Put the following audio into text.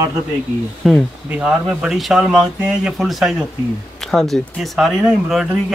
8 रुपए की है। बिहार में बड़ी शाल मांगते हैं, ये फुल साइज होती है। हाँ जी। ये सारी ना एम्ब्रॉयडरी के।